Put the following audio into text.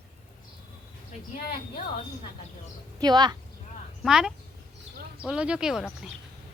કયો આ મારે ઓલો જો કેવો રખડે.